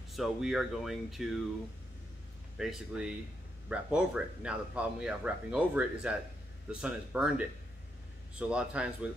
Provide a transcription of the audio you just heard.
So we are going to basically wrap over it. Now the problem we have wrapping over it is that the sun has burned it. So a lot of times with